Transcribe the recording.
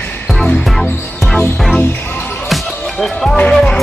Per Paolo.